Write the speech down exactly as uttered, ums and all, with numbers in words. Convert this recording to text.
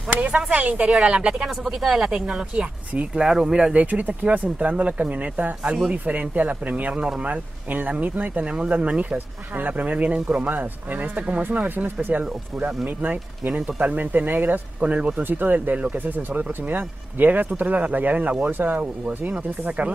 Bueno, ya estamos en el interior, Alan. Platícanos un poquito de la tecnología. Sí, claro. Mira, de hecho ahorita que ibas entrando a la camioneta, algo diferente a la Premier normal. En la Midnight tenemos las manijas. Ajá. En la Premier vienen cromadas. En esta, como es una versión especial oscura Midnight, vienen totalmente negras con el botoncito de, de lo que es el sensor de proximidad. Llegas, tú traes la, la llave en la bolsa o, o así, no tienes que sacarla.